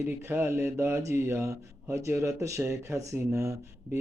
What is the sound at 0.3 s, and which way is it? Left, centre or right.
Speech, right.